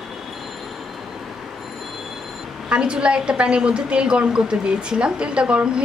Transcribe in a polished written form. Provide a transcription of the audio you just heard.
আমি চুলায় একটা প্যানের মধ্যে তেল গরম করতে দিয়েছিলাম, তেলটা গরম হয়ে